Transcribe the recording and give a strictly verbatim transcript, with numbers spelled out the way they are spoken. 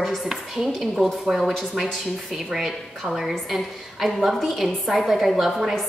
It's pink and gold foil, which is my two favorite colors. And I love the inside. Like I love when I